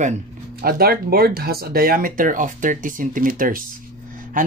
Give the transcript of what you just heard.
A dartboard has a diameter of 30 centimeters. And